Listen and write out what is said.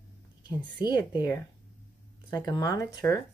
You can see it there. It's like a monitor.